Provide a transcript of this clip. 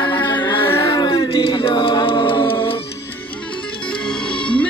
Contigo.